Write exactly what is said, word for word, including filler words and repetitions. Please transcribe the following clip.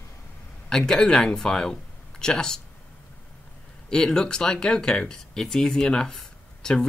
A Golang file. Just, it looks like Go code. It's easy enough to